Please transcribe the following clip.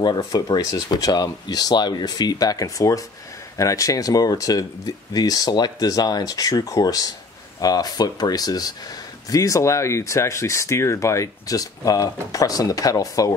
Rudder foot braces, which you slide with your feet back and forth, and I changed them over to these Select Designs TruCourse foot braces. These allow you to actually steer by just pressing the pedal forward.